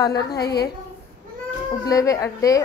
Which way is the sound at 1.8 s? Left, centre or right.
Centre.